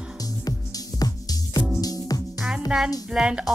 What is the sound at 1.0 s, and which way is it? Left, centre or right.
Music, left.